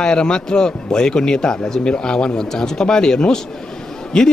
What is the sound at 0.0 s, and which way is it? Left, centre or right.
A man's voice, centre.